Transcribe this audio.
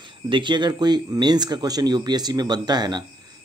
देखिए, अगर कोई मेंस का क्वेश्चन यूपीएससी में बनता है ना,